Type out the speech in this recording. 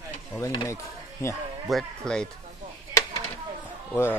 Or when you make, yeah, bread plate or